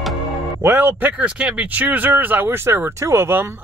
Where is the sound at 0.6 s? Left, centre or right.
Right.